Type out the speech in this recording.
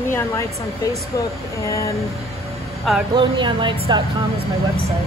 Neon Lights on Facebook, and glowneonlights.com is my website.